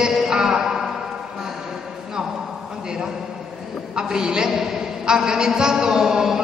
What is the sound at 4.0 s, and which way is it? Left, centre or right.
A man's voice, centre.